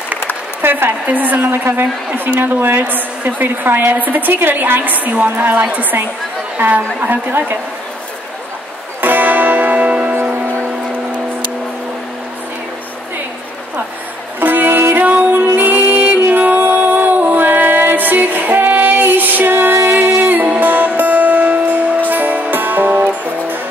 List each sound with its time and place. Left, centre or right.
0.6 s a woman's voice: right
9.0 s music: right
14.4 s music: right
15.0 s music: right
15.4 s music: right
20.2 s music: right